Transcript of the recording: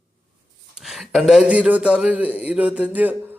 2026-25.